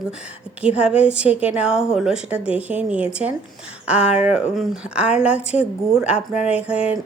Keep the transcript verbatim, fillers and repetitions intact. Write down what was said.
কীভাবে ছেঁকে নেওয়া হলো সেটা দেখেই নিয়েছেন। আর আর লাগছে গুড়। আপনারা এখানে।